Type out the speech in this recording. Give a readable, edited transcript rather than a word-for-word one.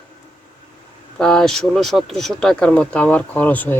প্রায় 1600-1700 টাকার মতো আমার খরচ হয়ে।